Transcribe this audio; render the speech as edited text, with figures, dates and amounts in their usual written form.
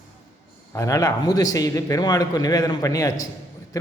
அதனால் அமுது செய்து பெருமாளுக்கு நிவேதனம் பண்ணியாச்சு. ஒரு